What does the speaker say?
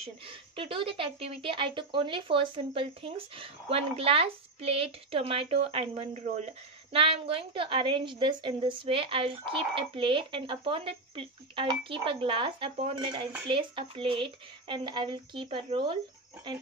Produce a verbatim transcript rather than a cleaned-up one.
To do that activity, I took only four simple things: one glass, plate, tomato and one roll. Now I am going to arrange this in this way. I will keep a plate and upon that I will keep a glass, upon that I will place a plate and I will keep a roll, and